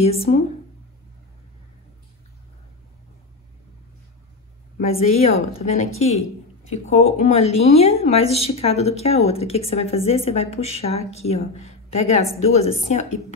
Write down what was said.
Mesmo. Mas aí, ó, tá vendo aqui? Ficou uma linha mais esticada do que a outra. O que que você vai fazer? Você vai puxar aqui, ó. Pega as duas assim, ó, e